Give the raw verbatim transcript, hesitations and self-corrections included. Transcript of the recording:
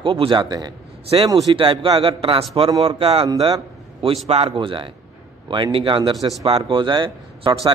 को बुझाते हैं। सेम उसी टाइप का अगर ट्रांसफार्मर का अंदर कोई स्पार्क हो जाए, वाइंडिंग का अंदर से स्पार्क हो जाए, शॉर्ट।